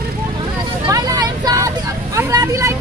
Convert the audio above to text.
महिला हिंसा अपराधीलाई।